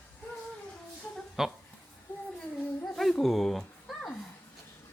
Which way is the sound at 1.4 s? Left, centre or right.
Centre.